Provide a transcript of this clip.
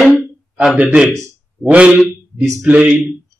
And the date well displayed.